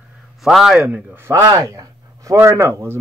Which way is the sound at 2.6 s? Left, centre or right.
Right.